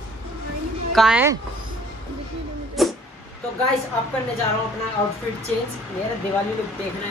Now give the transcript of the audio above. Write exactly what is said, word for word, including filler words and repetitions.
कहाँ है? तो गाइस अब करने जा रहा हूँ अपना आउटफिट चेंज। मेरा दिवाली लुक देखना है।